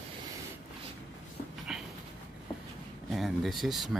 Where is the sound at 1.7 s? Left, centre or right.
Centre.